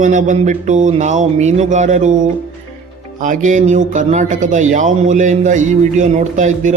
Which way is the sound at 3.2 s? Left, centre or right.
Right.